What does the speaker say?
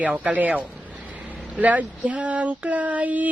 ยวก็แล้ว แล้วห่างไกล